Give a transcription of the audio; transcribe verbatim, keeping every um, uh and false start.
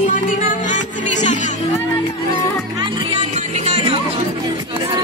Swati ma'am and Samisha ma'am and Riyan Manvika Rao.